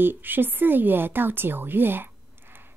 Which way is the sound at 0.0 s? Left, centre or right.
Right.